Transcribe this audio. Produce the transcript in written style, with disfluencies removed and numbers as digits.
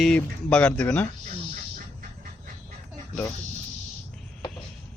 বাগার দেবে না? দাও।